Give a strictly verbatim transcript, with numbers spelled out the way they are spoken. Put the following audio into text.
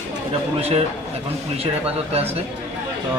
এটা পুলিশের এখন পুলিশের হেফাজতে আছে। তো।